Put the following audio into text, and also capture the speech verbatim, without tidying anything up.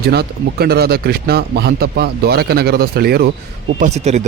ಮಂಜುನಾಥ್, ಮುಖಂಡರಾದ ಕೃಷ್ಣ, ಮಹಂತಪ್ಪ, ದ್ವಾರಕನಗರದ ಸ್ಥಳೀಯರು ಉಪಸ್ಥಿತರಿದ್ದರು.